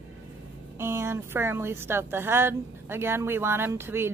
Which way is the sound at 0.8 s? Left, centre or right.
Centre.